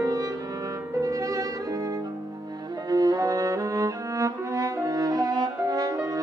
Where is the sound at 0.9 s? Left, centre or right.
Right.